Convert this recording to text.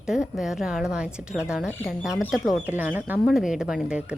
വേറൊരാൾ വാങ്ങിച്ചിട്ടുള്ളതാണ്. രണ്ടാമത്തെ പ്ലോട്ടിലാണ് നമ്മൾ വീട് പണിതേക്കുന്നത്.